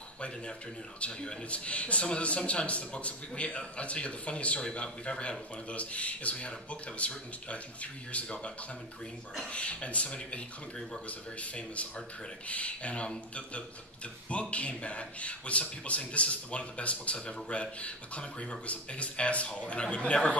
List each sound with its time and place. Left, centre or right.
1.0 s a man's voice: left
9.5 s a man's voice: left